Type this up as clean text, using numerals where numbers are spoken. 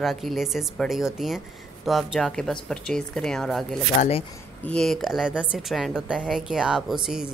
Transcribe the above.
की लेसेस पड़ी होती हैं, तो आप जाके बस परचेज़ करें और आगे लगा लें। ये एक अलहदा से ट्रेंड होता है कि आप उसी।